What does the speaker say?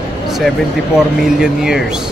74 million years.